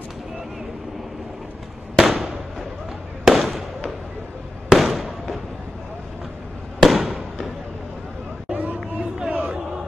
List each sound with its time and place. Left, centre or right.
2.0 s fireworks: centre
6.8 s fireworks: centre
8.5 s a sound: right
9.3 s battle cry: right